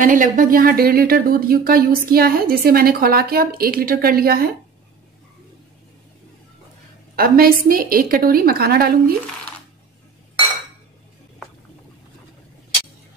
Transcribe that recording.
मैंने लगभग यहाँ 1.5 लीटर दूध का यूज़ किया है, जिसे मैंने खौला के अब 1 लीटर कर लिया है। अब मैं इसमें 1 कटोरी मखाना डालूंगी।